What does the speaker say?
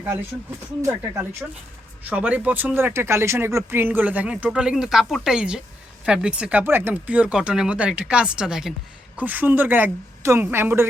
Collection, খুব সুন্দর একটা কালেকশন, সবারই পছন্দের একটা কালেকশন। এগুলো প্রিন্টগুলো দেখেন, টোটালি কিন্তু কাপড়টাই যে ফ্যাব্রিক্সের কাপড়, একদম পিওর কটনের মধ্যে। আর একটা কাজটা দেখেন খুব সুন্দর করে একদম এমব্রয়ডারি।